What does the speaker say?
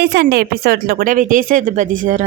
Sunday எபிசோடில் கூட Vijay Sethupathi sir.